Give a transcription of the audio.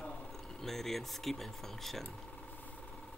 មេរៀន Skip and Function។